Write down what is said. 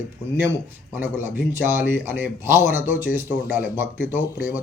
పుణ్యము మనకు లభించాలి అనే భావనతో చేస్తూ ఉండాలి. భక్తితో, ప్రేమ.